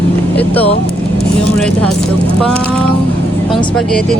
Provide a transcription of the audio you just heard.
Ito, yung red hotdog pang spaghetti.